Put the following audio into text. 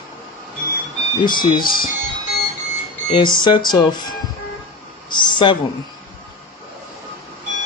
This is a set of 7.